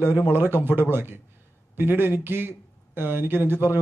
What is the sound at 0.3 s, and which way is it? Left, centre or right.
Speech, right.